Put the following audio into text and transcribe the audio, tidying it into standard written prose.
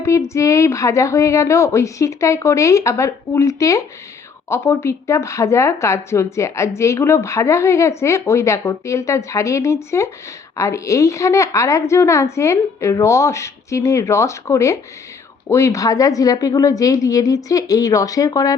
পিঠ যেই ভাজা হয়ে গেল, ওই শিকটায় করেই আবার উল্টে অপর পিঠটা ভাজার কাজ চলছে। আর যেইগুলো ভাজা হয়ে গেছে ওই দেখো তেলটা ঝারিয়ে নিচ্ছে। আর এইখানে আর একজন আছেন, রস, চিনির রস করে ওই ভাজা জিলাপিগুলো যেই দিয়ে দিচ্ছে, এই রসের কড়া।